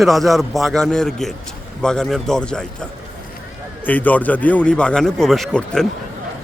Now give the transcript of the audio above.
রাজার বাগানের গেট, বাগানের দরজা এটা। এই দরজা দিয়ে উনি বাগানে প্রবেশ করতেন।